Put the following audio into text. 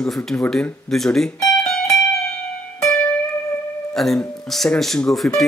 15 14 दुईचोटि, अनि सेकेन्ड स्ट्रिङको 15।